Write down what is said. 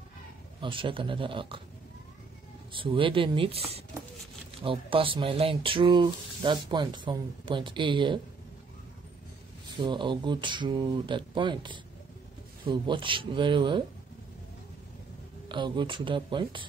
I'll strike another arc. So where they meet, I'll pass my line through that point from point A here. So I'll go through that point. So watch very well. I'll go through that point.